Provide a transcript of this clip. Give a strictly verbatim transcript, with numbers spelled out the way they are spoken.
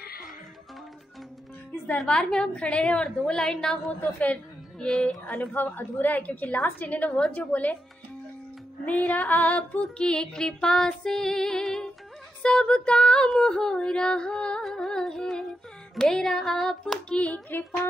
इस दरबार में हम खड़े हैं और दो लाइन ना हो तो फिर ये अनुभव अधूरा है, क्योंकि लास्ट इन्होंने वर्ड जो बोले, मेरा आपकी कृपा से सब काम हो रहा है, मेरा आपकी कृपा।